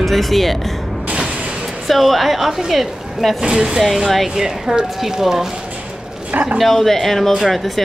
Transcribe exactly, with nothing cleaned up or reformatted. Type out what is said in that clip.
I see it. So I often get messages saying like it hurts people to know that animals are at the sale.